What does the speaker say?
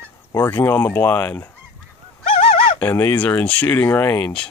Working on the blind. And these are in shooting range.